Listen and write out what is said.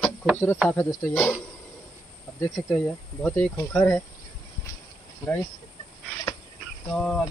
खूबसूरत सांप है दोस्तों ये, आप देख सकते हो ये बहुत ही खूंखार है गाइस। तो।